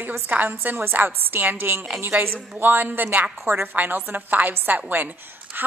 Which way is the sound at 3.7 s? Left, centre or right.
Right.